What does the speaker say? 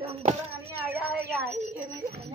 Barang ni ayah, ya.